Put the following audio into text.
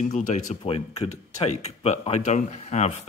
Single data point could take, but I don't have